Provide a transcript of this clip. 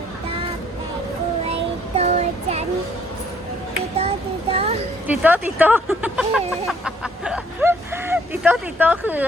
ตาแต่กล้วยตัวฉัน ติโตติโต ติโต้ติโต้ ติโต้ติโต้คือ